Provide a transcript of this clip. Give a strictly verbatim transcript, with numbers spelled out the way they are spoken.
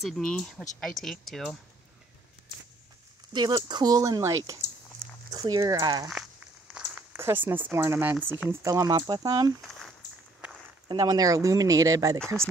Sydney, which I take too. They look cool in like clear uh, Christmas ornaments. You can fill them up with them. And then when they're illuminated by the Christmas